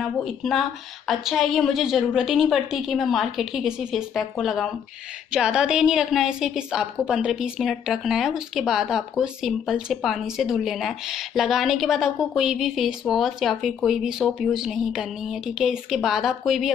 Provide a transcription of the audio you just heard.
वो इतना अच्छा है कि मुझे ज़रूरत ही नहीं पड़ती कि मैं मार्केट के किसी फेस पैक को लगाऊं। ज़्यादा देर नहीं रखना है, सिर्फ इस आपको 15-20 मिनट रखना है। उसके बाद आपको सिंपल से पानी से धुल लेना है। लगाने के बाद आपको कोई भी फेस वॉश या फिर कोई भी सोप यूज़ नहीं करनी है, ठीक है। इसके बाद आप कोई भी